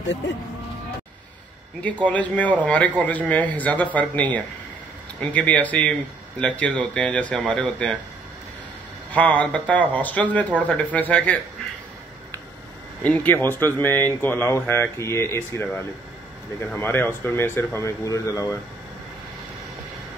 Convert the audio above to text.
इनके कॉलेज में और हमारे कॉलेज में ज़्यादा फ़र्क नहीं है, उनके भी ऐसे ही लेक्चर्स होते हैं जैसे हमारे होते हैं। हाँ, अलबत्ता हॉस्टल्स में थोड़ा सा डिफरेंस है कि इनके हॉस्टल्स में इनको अलाउ है कि ये एसी लगा लें, लेकिन हमारे हॉस्टल में सिर्फ हमें कूलर्स अलाउ है।